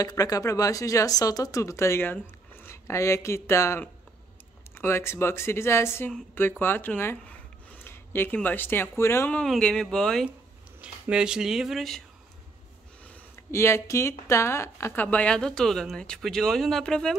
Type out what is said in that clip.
Aqui pra cá, pra baixo já solta tudo, tá ligado? Aí aqui tá o Xbox Series S, Play 4, né? E aqui embaixo tem a Kurama, um Game Boy, meus livros. E aqui tá a cabaiada toda, né? Tipo, de longe não dá pra ver.